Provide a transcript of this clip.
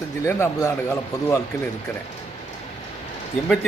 45லேருந்து 50 ஆண்டு காலம் பொது வாழ்க்கையில் இருக்கிறேன். 80.